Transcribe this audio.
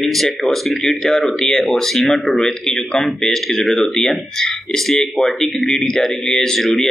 से ठोस कंक्रीट तैयार होती है और सीमेंट और रेत की जो कम पेस्ट की ज़रूरत होती है, इसलिए क्वालिटी कंक्रीट की तैयारी के लिए ज़रूरी।